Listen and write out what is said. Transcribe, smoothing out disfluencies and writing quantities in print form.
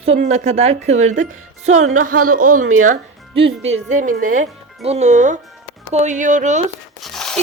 Sonuna kadar kıvırdık. Sonra halı olmayan düz bir zemine bunu koyuyoruz.